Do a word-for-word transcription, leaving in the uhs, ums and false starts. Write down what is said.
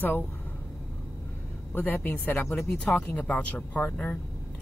So, with that being said, I'm gonna be talking about your partner.